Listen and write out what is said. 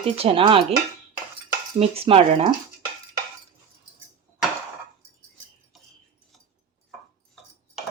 ಚೆನ್ನಾಗಿ ಮಿಕ್ಸ್ ಮಾಡೋಣ.